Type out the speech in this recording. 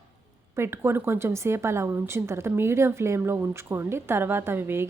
పెట్టుకొని కొంచెం సేపు అలా ఉంచిన తర్వాత మీడియం ఫ్లేమ్లో ఉంచుకోండి. తర్వాత అవి వేగి.